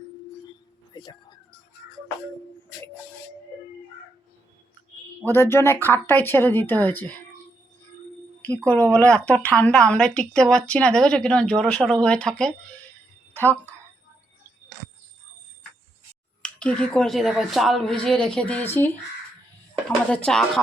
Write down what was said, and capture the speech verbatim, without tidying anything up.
এই দেখো, ওদের জন্য খাটটাই ছেড়ে দিতে হয়েছে। কী করবো বলো, এত ঠান্ডা আমরাই টিকতে পারছি না। দেখেছো কীরকম জড়ো সড়ো হয়ে থাকে। থাক, কী কী করেছি দেখো, চাল ভিজিয়ে রেখে দিয়েছি। আমাদের চা খাওয়া।